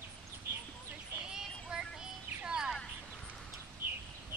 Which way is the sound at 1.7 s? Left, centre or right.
Centre.